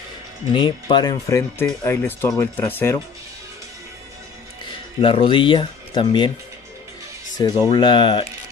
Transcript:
Ni para enfrente, ahí le estorba el trasero. La rodilla también se dobla.